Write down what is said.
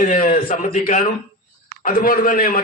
സംബന്ധിക്കാനും അതുപോലെ തന്നെ.